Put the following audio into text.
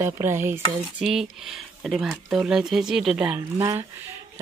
ପୁରା ହେଇସାରିଛି। ଏଠି ଭାତ ଓହ୍ଲାଇ ଥୋଇଛି, ଏଠି ଡାଲମା।